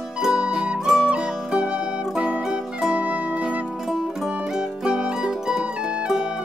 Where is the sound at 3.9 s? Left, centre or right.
Centre.